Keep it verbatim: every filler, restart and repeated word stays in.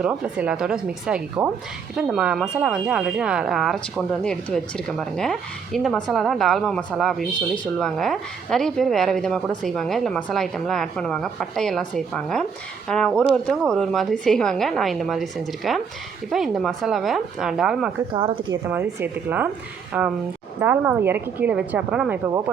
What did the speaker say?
Plus எல்லாத்தோட mix ஆகிக்கும். இப்போ இந்த ம மசாலா வந்து ஆல்ரெடி நான் அரைச்சி கொண்டு வந்து எடுத்து வச்சுருக்கேன் பாருங்கள். இந்த மசாலா தான் டால்மா மசாலா அப்படின்னு சொல்லி சொல்லுவாங்க. நிறைய பேர் வேறு விதமாக கூட செய்வாங்க. இதில் மசாலா ஐட்டம்லாம் ஆட் பண்ணுவாங்க, பட்டையெல்லாம் சேர்ப்பாங்க. ஒரு ஒருத்தவங்க ஒரு ஒரு மாதிரி செய்வாங்க. நான் இந்த மாதிரி செஞ்சுருக்கேன். இப்போ இந்த மசாலாவை டால்மாக்கு காரத்துக்கு ஏற்ற மாதிரி சேர்த்துக்கலாம். டால்மாவை இறக்கி கீழே வச்ச அப்புறம் நம்ம இப்போ ஓப்பன்.